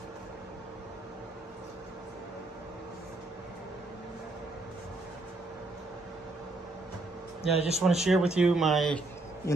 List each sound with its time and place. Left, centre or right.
7.5 s speech: centre
7.8 s speech: centre